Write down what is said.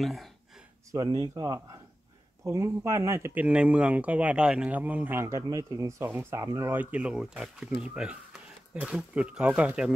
ส่วนนี้ก็ ผมว่าน่าจะเป็นในเมืองก็ว่าได้นะครับ มันห่างกันไม่ถึง200-300 กิโลจากจุดนี้ไป แต่ทุกจุดเขาก็จะ